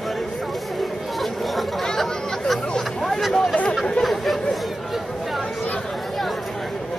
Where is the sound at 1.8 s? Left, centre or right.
Centre.